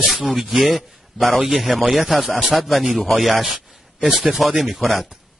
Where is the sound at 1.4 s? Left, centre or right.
Centre.